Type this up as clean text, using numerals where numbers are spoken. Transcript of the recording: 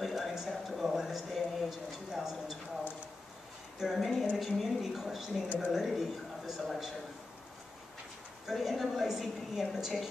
Unacceptable in this day and age in 2012. There are many in the community questioning the validity of this election. For the NAACP in particular,